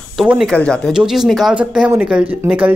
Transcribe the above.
तो वो निकल जाते हैं। जो चीज़ निकाल सकते हैं वो निकल।